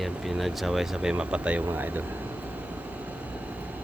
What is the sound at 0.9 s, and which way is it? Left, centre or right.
Vehicle, right.